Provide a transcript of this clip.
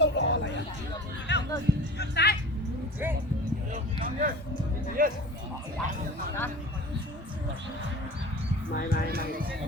ไม่ไม่ไม่